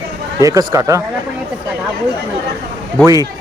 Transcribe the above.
एकच काटा. याला पण एकच काटा, हा भुईच म्हणतो. भुई.